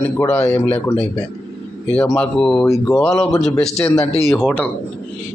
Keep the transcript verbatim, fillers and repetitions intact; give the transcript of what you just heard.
కూడా ఏం లేకుండా అయిపోయాయి. ఇక మాకు ఈ గోవాలో కొంచెం బెస్ట్ ఏంటంటే ఈ హోటల్.